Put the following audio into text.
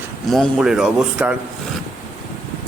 মঙ্গলের অবস্থান।